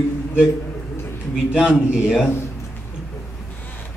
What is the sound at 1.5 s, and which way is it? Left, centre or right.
Speech, centre.